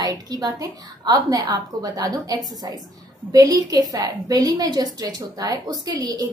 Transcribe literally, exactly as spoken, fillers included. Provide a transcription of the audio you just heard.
Diet की बातें। अब मैं आपको बता दूं एक्सरसाइज। बेली के फैट, बेली में जो स्ट्रेच होता है उसके लिए एक।